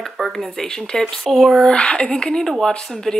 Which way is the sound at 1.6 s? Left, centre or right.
Left.